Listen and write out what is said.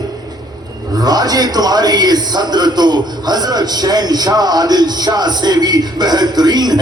राजे तुम्हारी ये सद्र तो हजरत शहनशाह आदिल शाह से भी बेहतरीन।